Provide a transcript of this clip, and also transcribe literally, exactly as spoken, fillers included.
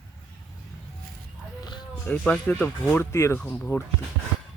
এই পাশ দিয়ে তো ভর্তি, এরকম ভর্তি।